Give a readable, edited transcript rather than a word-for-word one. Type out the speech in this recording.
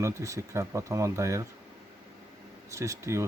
নৈতিক শিক্ষার প্রথম অধ্যায়ের সৃষ্টি ও